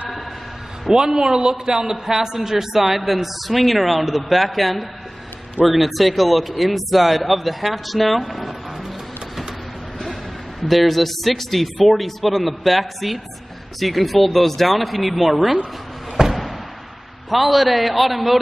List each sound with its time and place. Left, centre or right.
0.9 s a man's voice: right; by 8.4 s centre
8.4 s vehicle: centre
10.7 s speech: centre
16.3 s a sound: centre
17.3 s speech: centre